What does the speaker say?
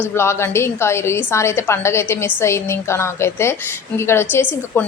Vlog అండి. ఇంకా ఈసారి అయితే పండగ అయితే మిస్ అయ్యింది ఇంకా నాకైతే. ఇంక ఇక్కడ వచ్చేసి ఇంకా కొన్ని.